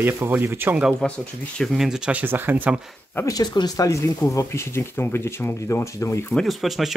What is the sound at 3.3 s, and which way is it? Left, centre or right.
Speech, left.